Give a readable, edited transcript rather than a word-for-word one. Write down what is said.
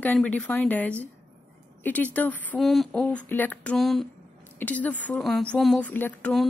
Can be defined as it is the form of electron. It is the form of electron.